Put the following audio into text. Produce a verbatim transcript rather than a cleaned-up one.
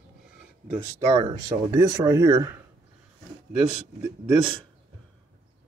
The starter. So this right here, this, this.